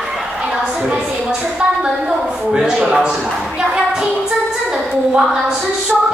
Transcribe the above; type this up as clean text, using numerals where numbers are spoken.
哎，老师开始，我是班门弄斧而已。老师来。要听真正的鼓王老师说。